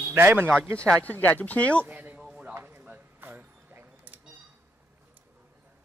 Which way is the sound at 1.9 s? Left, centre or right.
Centre.